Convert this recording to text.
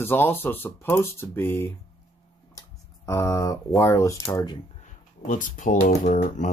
Is also supposed to be wireless charging. Let's pull over my